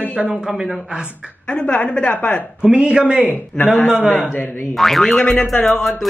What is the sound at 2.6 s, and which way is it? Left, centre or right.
Speech, centre.